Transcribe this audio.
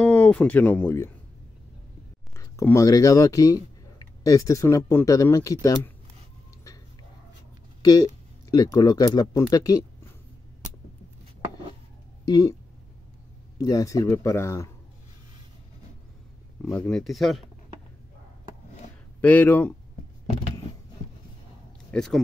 Funcionó muy bien. Como agregado aquí, esta es una punta de Makita que le colocas la punta aquí y ya sirve para magnetizar, pero es